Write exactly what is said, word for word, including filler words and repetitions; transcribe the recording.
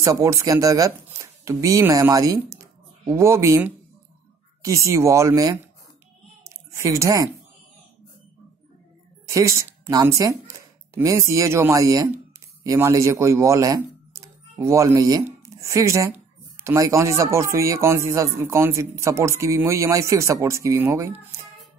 Supports के अंतर्गत। तो बीम है हमारी, वो बीम किसी वॉल में फिक्स्ड है, फिक्स्ड नाम से। मीन्स ये जो हमारी है, ये मान लीजिए कोई वॉल है, वॉल में ये फिक्स्ड है, तो हमारी कौन सी सपोर्ट्स हुई है, कौन सी कौन सी सपोर्ट्स की बीम हुई, ये हमारी फिक्स सपोर्ट्स की बीम हो गई।